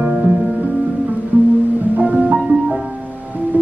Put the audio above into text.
(no speech)